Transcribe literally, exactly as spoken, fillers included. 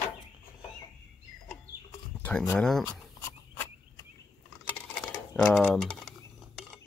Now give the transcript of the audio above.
Tighten that up. Um,